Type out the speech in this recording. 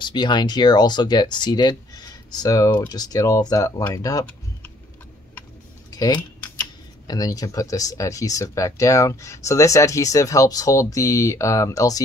Behind here also get seated. So just get all of that lined up. Okay. And then you can put this adhesive back down. So this adhesive helps hold the LCD.